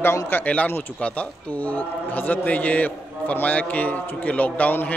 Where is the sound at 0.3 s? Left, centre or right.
Left.